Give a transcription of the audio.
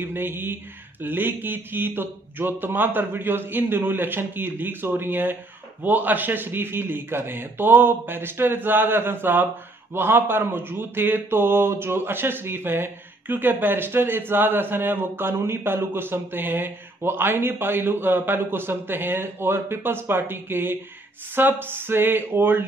ने ही लीक की थी। तो जो तमाम तर वीडियोस इन दिनों इलेक्शन की लीक्स हो रही हैं वो अरशद शरीफ ही लीक कर रहे हैं। तो बैरिस्टर एतज़ाज़ अहसन साहब वहाँ पर मौजूद थे। तो जो अरशद शरीफ हैं, क्योंकि बैरिस्टर एतज़ाज़ अहसन है वो कानूनी पहलू को समझते हैं, वो आईनी पहलू को समझते हैं और पीपल्स पार्टी के सबसे ओल्ड।